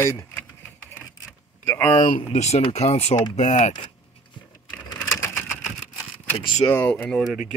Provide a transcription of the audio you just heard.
The arm, the center console back, like so, in order to get